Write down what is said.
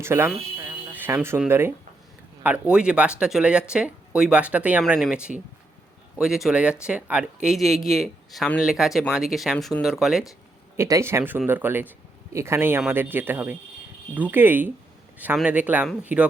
পৌঁছলাম শ্যামসুন্দরে। আর ওই যে বাসটা চলে যাচ্ছে, ওই বাসটাতেই আমরা নেমেছি। ওই যে চলে যাচ্ছে। আর এই যে এগিয়ে সামনে লেখা আছে বাঁদিকে শ্যামসুন্দর কলেজ, এটাই শ্যামসুন্দর কলেজ, এখানেই আমাদের যেতে হবে। ঢুকেই সামনে দেখলাম হীরক।